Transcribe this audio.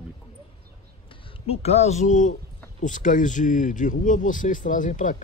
No caso, os cães de rua vocês trazem para